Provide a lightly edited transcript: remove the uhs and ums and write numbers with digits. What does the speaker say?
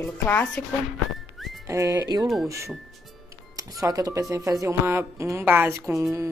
Clássico e o luxo. Só que eu tô pensando em fazer um básico, um.